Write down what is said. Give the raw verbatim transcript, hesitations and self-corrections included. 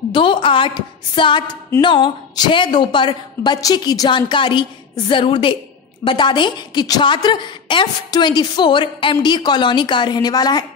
दो आठ सात नौ छह दो पर बच्चे की जानकारी जरूर दे। बता दें कि छात्र F twenty four M D colony का रहने वाला है।